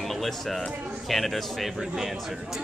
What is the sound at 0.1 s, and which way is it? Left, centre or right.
A woman's voice, centre.